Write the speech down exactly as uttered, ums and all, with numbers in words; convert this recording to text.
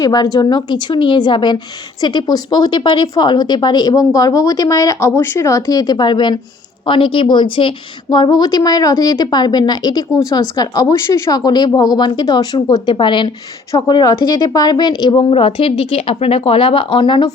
সেবার জন্য কিছু নিয়ে যাবেন, সেটি পুষ্প হতে পারে, ফল হতে পারে এবং গর্ভবতী মায়েরা অবশ্যই রথে যেতে পারবেন। অনেকেই বলছে গর্ভবতী মায়ের রথে যেতে পারবেন না, এটি কুসংস্কার। অবশ্যই সকলে ভগবানকে দর্শন করতে পারেন, সকলে রথে যেতে পারবেন এবং রথের দিকে আপনারা কলা বা অন্যান্য।